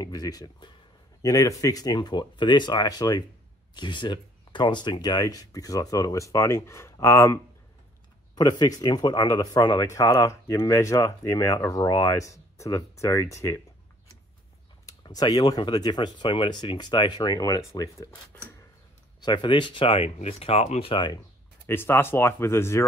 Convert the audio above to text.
Position. You need a fixed input. For this, I actually use a constant gauge because I thought it was funny. Put a fixed input under the front of the cutter. You measure the amount of rise to the very tip. So you're looking for the difference between when it's sitting stationary and when it's lifted. So for this chain, this Carlton chain, it starts life with a